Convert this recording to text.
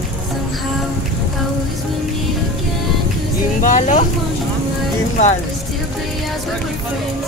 Somehow, I always will meet again. 'Cause Gimbal, oh. Gimbal. We still play as we were friends.